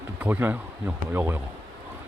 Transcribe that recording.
보이나요? 요거.